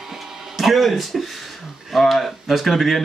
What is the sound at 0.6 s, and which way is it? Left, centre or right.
Speech, centre.